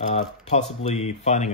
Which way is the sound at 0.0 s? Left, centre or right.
Centre.